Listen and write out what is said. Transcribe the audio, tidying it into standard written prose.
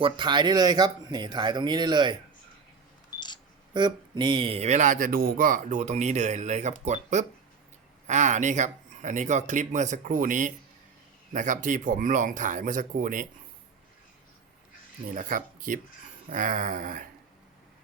กดถ่ายได้เลยครับ นี่ถ่ายตรงนี้ได้เลย ปึ๊บนี่เวลาจะดูก็ดูตรงนี้เลยครับ กดปึ๊บ นี่ครับ อันนี้ก็คลิปเมื่อสักครู่นี้ นะครับ ที่ผมลองถ่ายเมื่อสักครู่นี้ นี่แหละครับคลิป